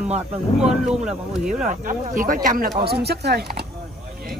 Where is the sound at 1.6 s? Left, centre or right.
Right.